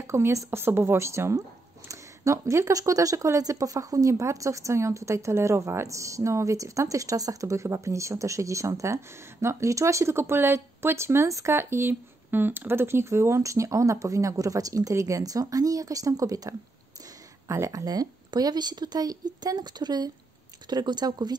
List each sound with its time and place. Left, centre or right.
0.0 s a woman's voice: right